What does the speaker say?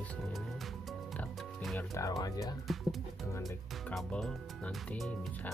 Sini tinggal taruh aja dengan kabel, nanti bisa.